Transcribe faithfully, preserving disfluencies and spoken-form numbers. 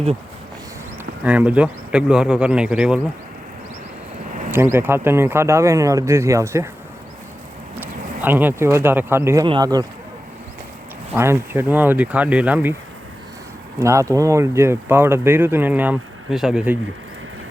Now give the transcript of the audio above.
બધું અહીંયા બધો ઢગલો હરખો કરી નાખ્યો રેવલનો, કેમ કે ખાતરની ખાડ આવે ને અડધીથી આવશે. અહીંયાથી વધારે ખાડી છે ને આગળ અહીંયા છેટમાં બધી ખાડી લાંબી ને આ તો હું જે પાવડા ભર્યું હતું ને એને આમ હિસાબે થઈ ગયું.